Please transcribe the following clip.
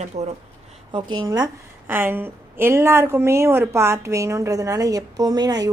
போகிறோம், ஓகேங்களா? அண்ட் எல்லாருக்குமே ஒரு பார்ட் வேணுன்றதுனால எப்போவுமே நான்.